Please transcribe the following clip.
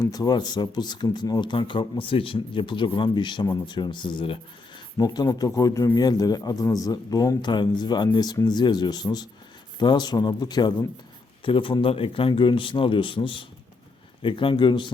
Varsa bu sıkıntının ortadan kalkması için yapılacak olan bir işlem anlatıyorum sizlere. Nokta nokta koyduğum yerlere adınızı, doğum tarihinizi ve anne isminizi yazıyorsunuz. Daha sonra bu kağıdın telefondan ekran görüntüsünü alıyorsunuz. Ekran görüntüsünü